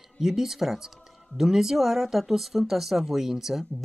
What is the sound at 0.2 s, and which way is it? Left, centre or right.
Speech, centre.